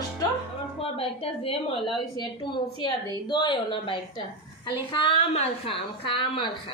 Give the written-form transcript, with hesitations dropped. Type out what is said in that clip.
আমার ফুয়ার বাইকটা যে ময়লা হয়েছে, একটু মুছিয়া দেই, দয়ও না বাইকটা, খালি খাম আর খাম, খাম আর খাম।